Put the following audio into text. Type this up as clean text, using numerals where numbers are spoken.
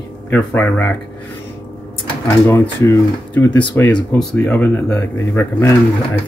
Airfry rack. I'm going to do it this way as opposed to the oven that they recommend. I